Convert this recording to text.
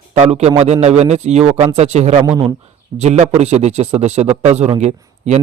तालुक्यामध्ये नव्यानेच युवकांचा चेहरा म्हणून जिल्हा परिषदेचे सदस्य दत्ता झुरंगे यांनी.